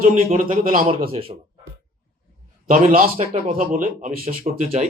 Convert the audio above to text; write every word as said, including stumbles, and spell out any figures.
জন্য করে থাকো, তাহলে আমার কাছে এসো না। তো আমি লাস্ট একটা কথা বলে আমি শেষ করতে চাই।